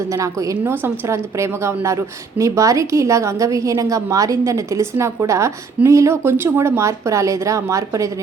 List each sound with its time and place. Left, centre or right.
0.1 s a woman's voice: right
0.6 s a woman's voice: right